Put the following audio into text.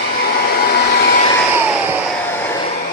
(no speech)